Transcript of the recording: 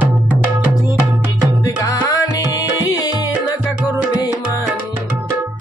तू तुमची जिंदगानी, नका करू बेईमानी.